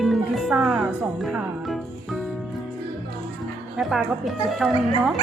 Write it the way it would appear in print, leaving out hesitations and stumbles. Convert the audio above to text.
พิซซ่าสองถาด แม่ปลาก็ปิดคลิปเท่านี้เนาะ